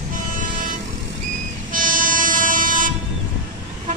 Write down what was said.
(no speech)